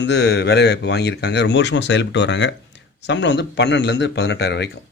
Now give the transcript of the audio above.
வந்து வேலைவாய்ப்பு வாங்கியிருக்காங்க. ரொம்ப வருஷமாக செயல்பட்டு வராங்க. சம்பளம் வந்து 12லேருந்து 18,000 வரைக்கும்.